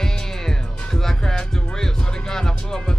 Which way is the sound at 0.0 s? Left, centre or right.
Centre.